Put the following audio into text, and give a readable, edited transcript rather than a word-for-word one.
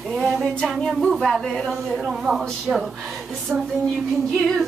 Every time you move, I let a little more show. It's something you can use.